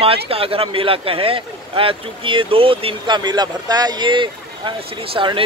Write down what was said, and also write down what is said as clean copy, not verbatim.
समाज का अगर हम मेला कहें, चूंकि ये 2 दिन का मेला भरता है, ये श्री सारणे।